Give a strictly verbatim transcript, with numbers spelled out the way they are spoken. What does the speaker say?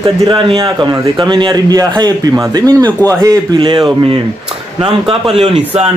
Kajirani yaka manze kameniharibia happy manze. Mimi nimekuwa happy leo mimi. Naamka hapa leo ni Sunday.